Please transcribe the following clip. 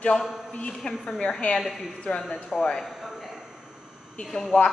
Don't feed him from your hand if you've thrown the toy. Okay. He can walk.